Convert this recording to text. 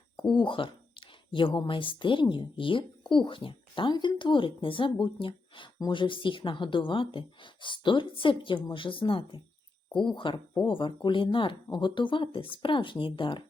Кухар. Його майстернею є кухня. Там він творить незабутнє. Може всіх нагодувати, 100 рецептів може знати. Кухар, повар, кулінар, готувати – справжній дар.